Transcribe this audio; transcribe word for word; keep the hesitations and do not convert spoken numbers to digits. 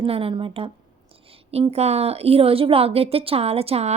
అనమాట. ఇంకా ఈరోజు వ్లాగ్ అయితే చాలా చాలా.